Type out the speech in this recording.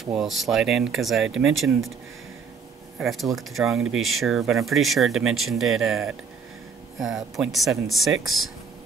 Will slide in, because I dimensioned, I'd have to look at the drawing to be sure, but I'm pretty sure I dimensioned it at 0.76.